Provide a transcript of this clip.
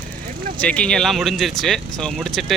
Checking எல்லாம் முடிஞ்சிருச்சு. So முடிச்சுட்டு.